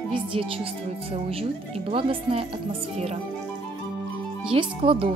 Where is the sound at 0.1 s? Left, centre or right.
Right.